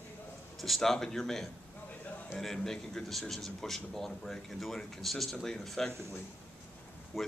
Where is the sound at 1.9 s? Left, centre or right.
Left.